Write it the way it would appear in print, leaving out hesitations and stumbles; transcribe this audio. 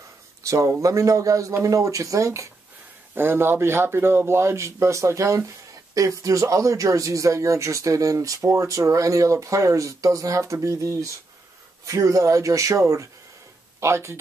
So let me know, guys. Let me know what you think, and I'll be happy to oblige best I can. If there's other jerseys that you're interested in, sports or any other players, it doesn't have to be these few that I just showed. I could